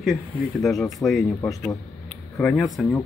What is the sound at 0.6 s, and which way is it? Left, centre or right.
Speech, centre.